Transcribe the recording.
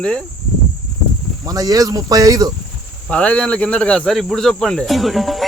మన ఏజ్ 35. 15 ఏళ్ళ కిందట కాదు సార్, ఇప్పుడు చెప్పండి.